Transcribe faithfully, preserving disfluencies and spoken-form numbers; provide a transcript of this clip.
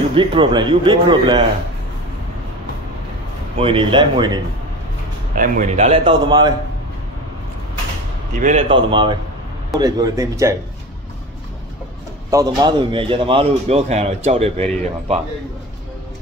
You big problem, you big problem. မွေနေပြီလိုက်မွေနေပြီလိုက်မွေနေဒါလည်းတောက်သမားပဲဒီဘဲလည်းတောက်သမားပဲဟုတ်တယ်ပြောရင်သိမကြိုက်ဘူးတောက်သမားဆိုရင်ရက်သမားလို့ပြောခံရတော့ကြောက်တဲ့ဘဲတွေထဲမှာပါ။